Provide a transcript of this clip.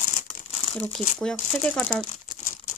이렇게 있고요. 세계과자.